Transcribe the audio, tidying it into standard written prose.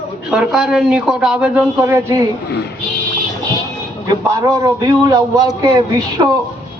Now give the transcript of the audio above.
সরকারের নিকট আবেদন করেছি যে 12 রবিউল আউয়ালকে বিশ্ব।